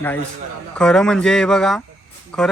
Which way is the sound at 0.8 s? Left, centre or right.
Centre.